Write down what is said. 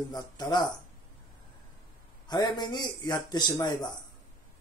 んだったら、早めにやってしまえば。